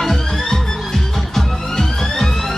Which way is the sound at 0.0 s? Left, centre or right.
Centre.